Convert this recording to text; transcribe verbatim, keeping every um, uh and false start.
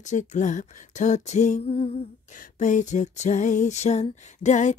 จะกลับทอดทิ้ง ไปจากใจฉันได้